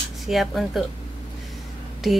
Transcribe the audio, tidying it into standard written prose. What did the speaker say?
Siap untuk di.